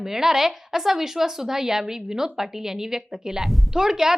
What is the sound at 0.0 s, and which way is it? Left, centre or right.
A woman's voice, centre.